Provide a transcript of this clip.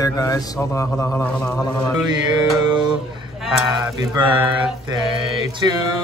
There, guys. Hold on, hold on, hold on, hold on, hold on, hold on. To you. Happy birthday to.